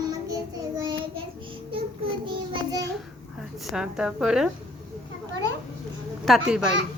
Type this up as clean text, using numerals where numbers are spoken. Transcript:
আচ্ছা, তারপরে? তাঁতির বাড়ি।